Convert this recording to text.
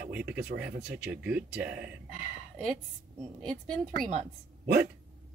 That way because we're having such a good time. It's been 3 months. What?